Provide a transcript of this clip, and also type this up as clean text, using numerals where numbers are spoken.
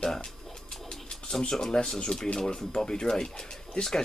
That. Some sort of lessons would be in order from Bobby Drake. This guy's